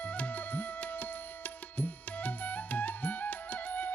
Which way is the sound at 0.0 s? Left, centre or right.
Left.